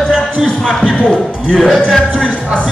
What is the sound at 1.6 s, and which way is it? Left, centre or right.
Speech, centre.